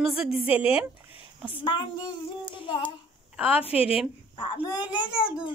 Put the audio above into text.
Dizelim. Ben dizdim bile. Aferin. Böyle de dur.